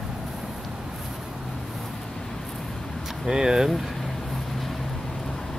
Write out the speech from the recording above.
And